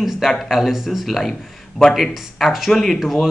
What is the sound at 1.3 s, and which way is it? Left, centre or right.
Speech, centre.